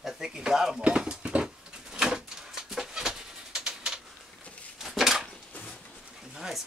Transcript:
I think you got them all. Nice.